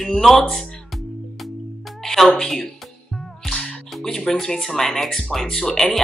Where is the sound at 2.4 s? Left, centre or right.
Centre.